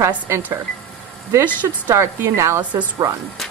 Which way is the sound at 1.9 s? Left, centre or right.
Right.